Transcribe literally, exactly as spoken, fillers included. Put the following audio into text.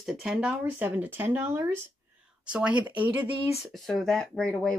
To ten dollars, seven to ten dollars. So I have eight of these, so that right away.